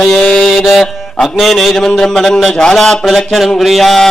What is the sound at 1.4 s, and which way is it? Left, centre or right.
A man's voice, centre.